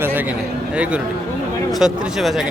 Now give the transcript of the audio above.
বেচা কিনে এই গরুটি 36-এ বেচা কিনে।